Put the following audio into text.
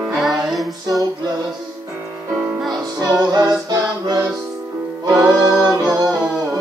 I am so blessed. My soul has found rest. Oh Lord.